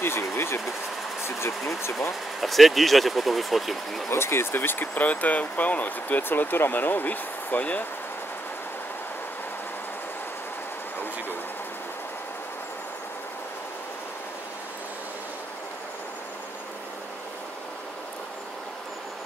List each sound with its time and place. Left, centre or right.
0.0 s vehicle: left
1.8 s speech: left
2.4 s speech: centre
4.1 s speech: left